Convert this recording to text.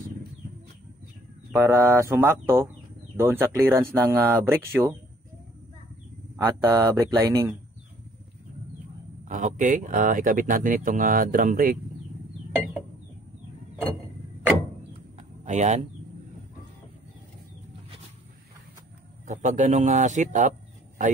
Para sumakto doon sa clearance ng brake shoe at brake lining. Okay, ikabit natin itong drum brake. Ayan. Kapag ganong sit up, ay